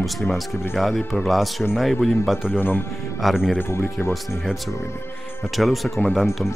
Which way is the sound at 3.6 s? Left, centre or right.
Left.